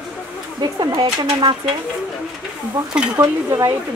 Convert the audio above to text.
দেখছেন ভাই এখানে নাচে, বললি যে ভাই একটু।